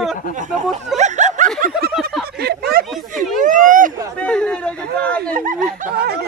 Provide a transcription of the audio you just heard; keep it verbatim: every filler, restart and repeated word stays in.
Nabuslo. Pili na kita.